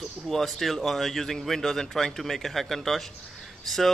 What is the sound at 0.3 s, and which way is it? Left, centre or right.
Speech, centre.